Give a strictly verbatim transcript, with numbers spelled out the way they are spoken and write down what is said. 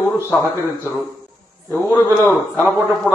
ఎవరు సహకరించరు, ఎవరు పిలవరు. కనపడ్డప్పుడు.